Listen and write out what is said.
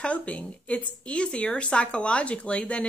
Coping. It's easier psychologically than